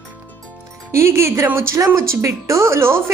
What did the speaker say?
ಈಗ ಇದರ ಮುಚ್ಚಳ ಮುಚ್ಚಿಬಿಟ್ಟು ಲೋ.